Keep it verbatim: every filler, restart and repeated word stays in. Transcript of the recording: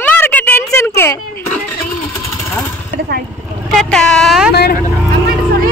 அம்மா இருக்க டென்ஷனுக்கு. டாடா.